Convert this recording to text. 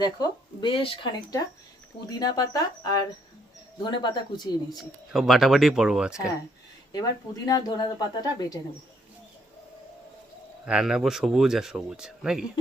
দেখো বেশ খানিকটা পুদিনা পাতা আর ধনে পাতা কুচিয়ে নিয়েছি, সব বাটাবাটি পড়বো আজকে। হ্যাঁ, এবার পুদিনা আর ধনে পাতাটা বেটে নেব। রান্না সবুজ আর সবুজ নাকি?